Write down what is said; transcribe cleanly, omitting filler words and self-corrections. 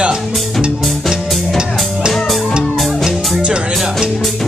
Up. Turn it up.